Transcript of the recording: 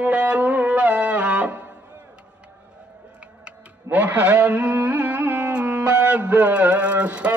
Muhammad.